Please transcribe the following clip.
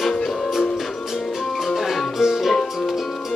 And shake.